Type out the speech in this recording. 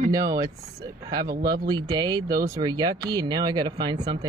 No, it's have a lovely day. Those were yucky, and now I got to find something.